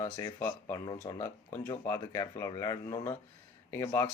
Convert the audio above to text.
சேஃபாக பண்ணணும்னு சொன்னால் கொஞ்சம் பார்த்து கேர்ஃபுல்லாக விளையாடணுன்னா நீங்கள் பாக்ஸ்.